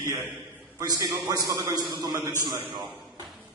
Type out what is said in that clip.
Wojskowego Instytutu Medycznego.